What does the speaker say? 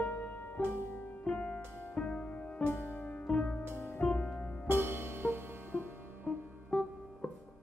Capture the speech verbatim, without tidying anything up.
(no speech)